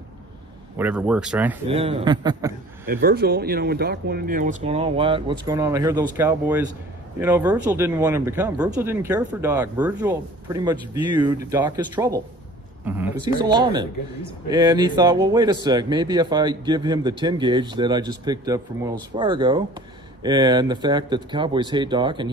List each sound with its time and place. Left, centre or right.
0.7 s speech: centre
1.7 s speech: centre
2.9 s speech: right